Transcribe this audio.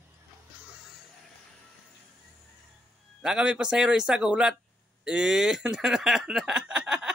Na kami pasahero isa kahulat. Eh.